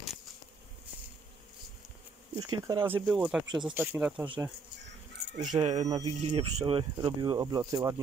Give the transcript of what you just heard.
Już kilka razy było tak przez ostatnie lata, że na Wigilię pszczoły robiły obloty ładnie.